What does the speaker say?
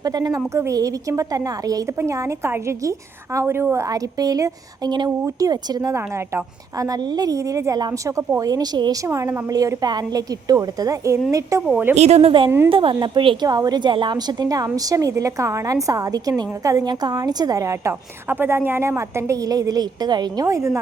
ഇപ്പോൾ തന്നെ നമുക്ക് വേവിക്കുമ്പോൾ തന്നെ അറിയാം. ഇതിപ്പോൾ ഞാൻ കഴുകി ആ ഒരു അരിപ്പയിൽ ഇങ്ങനെ ഊറ്റി വെച്ചിരുന്നതാണ് കേട്ടോ. നല്ല രീതിയിൽ ജലാംശമൊക്കെ പോയതിന് ശേഷമാണ് നമ്മൾ ഈ ഒരു പാനിലേക്ക് ഇട്ട് കൊടുത്തത്. എന്നിട്ട് പോലും ഇതൊന്ന് വെന്ത് വന്നപ്പോഴേക്കും ആ ഒരു ജലാംശത്തിന്റെ അംശം ഇതിൽ കാണാൻ സാധിക്കും നിങ്ങൾക്ക്. അത് ഞാൻ കാണിച്ചു തരാം കേട്ടോ. അപ്പോൾ ഇതാ ഞാൻ മത്തന്റെ ഇല ഇതിൽ ഇട്ട് കഴിഞ്ഞു. ഇത്.